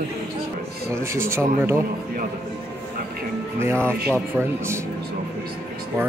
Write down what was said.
So this is Tom Riddle in the Half-Blood Prince, wearing